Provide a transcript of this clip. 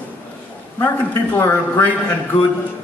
American people are a great and good